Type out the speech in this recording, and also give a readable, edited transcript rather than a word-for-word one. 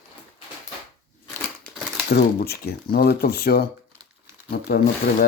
Трубочки. Ну, але то все, напевно, привезли.